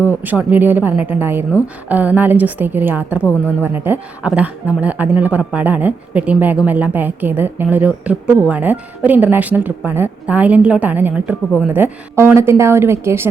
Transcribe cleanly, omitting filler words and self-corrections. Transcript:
Short വീഡിയോയിൽ പറഞ്ഞിട്ടുണ്ടായിരുന്നു 4-5 ദിവസത്തേക്ക് ഒരു യാത്ര പോകുന്നു എന്ന് പറഞ്ഞിട്ട്. അപ്പോൾ ദാ നമ്മൾ അതിനുള്ള പുറപ്പാടാണ്. പെട്ടിയും ബാഗും എല്ലാം പാക്ക് ചെയ്ത് ഞങ്ങളൊരു ട്രിപ്പ് പോവാണ്. ഒരു ഇന്റർനാഷണൽ ട്രിപ്പാണ്. തായ്ലൻഡിലോട്ടാണ് ഞങ്ങൾ ട്രിപ്പ് പോകുന്നത്. ഓണത്തിന്റെ ആ ഒരു വെക്കേഷൻ.